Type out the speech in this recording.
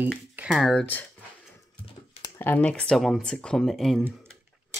Card. And next I want to come in.